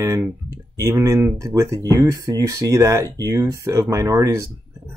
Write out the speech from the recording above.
even with the youth, you see that youth of minorities.